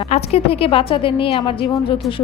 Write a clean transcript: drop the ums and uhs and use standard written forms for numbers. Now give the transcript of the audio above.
আজকে থেকে বাচ্চাদের নিয়ে আমার জীবন যুদ্ধ।